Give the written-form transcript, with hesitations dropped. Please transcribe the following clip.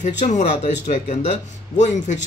Infection हो रहा था इस ट्रैक के अंदर, वो इन्फेक्शन।